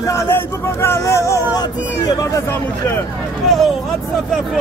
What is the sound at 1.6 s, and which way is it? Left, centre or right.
Speech, left.